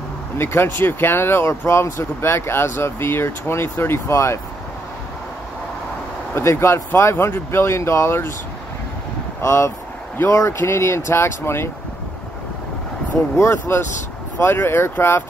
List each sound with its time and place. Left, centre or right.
0.4 s speech: left
6.3 s speech: left
9.4 s speech: left
13.4 s speech: left